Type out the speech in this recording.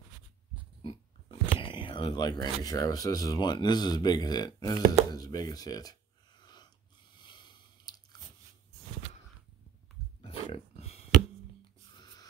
Okay, I was like Randy Travis. This is one. This is his biggest hit. This is his biggest hit. That's good.